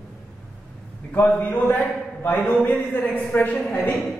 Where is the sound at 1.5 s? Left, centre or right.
Left.